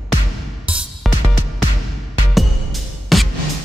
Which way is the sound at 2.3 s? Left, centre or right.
Centre.